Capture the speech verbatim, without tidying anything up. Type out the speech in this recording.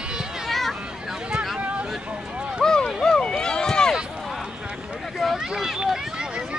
Woo, woo! There you go, Lex.